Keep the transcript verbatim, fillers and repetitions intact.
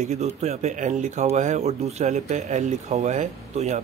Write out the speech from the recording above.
देखिए दोस्तों, यहाँ पे एन लिखा हुआ है और दूसरे वाले पे एल लिखा हुआ है, तो यहाँ।